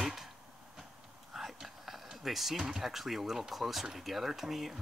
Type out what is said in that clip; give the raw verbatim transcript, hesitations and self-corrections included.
I, uh, they seem actually a little closer together to me.